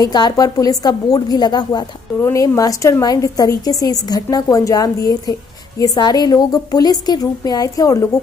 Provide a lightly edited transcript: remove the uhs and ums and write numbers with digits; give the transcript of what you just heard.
Car पर police का board भी लगा हुआ था। चोरों ने मास्टरमाइंड तरीके से इस घटना को अंजाम दिए थे। ये सारे लोग पुलिस के रूप में आए थे और लोगों।